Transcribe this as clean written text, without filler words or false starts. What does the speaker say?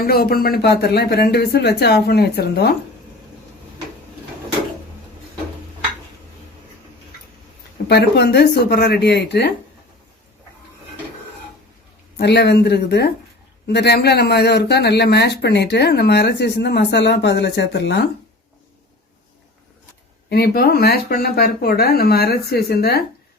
Open பண்ணி பார்த்துடலாம். இப்போ 2 விசில் வச்சு ஆஃப் பண்ணி வச்சுருந்தோம். பருப்பு வந்து சூப்பராக ரெடி ஆகிட்டு நல்லா வெந்திருக்குது. இந்த டைமில் நம்ம இதை ஒருக்கா நல்லா மேஷ் பண்ணிவிட்டு நம்ம அரைச்சி வச்சிருந்த மசாலா இப்போ அதில் சேர்த்துடலாம். இனி இப்போ மேஷ் பண்ண பருப்போட நம்ம அரைச்சி வச்சிருந்த